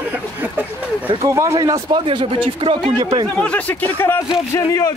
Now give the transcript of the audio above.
Tylko uważaj na spodnie, żeby ci w kroku nie pękły. Może się kilka razy od ziemi.